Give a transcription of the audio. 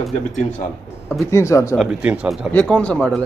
अभी 3 साल। अभी 3 साल चल। अभी 3 साल चल। ये कौन सा मॉडल है?